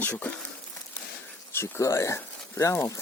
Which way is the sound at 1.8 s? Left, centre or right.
Left.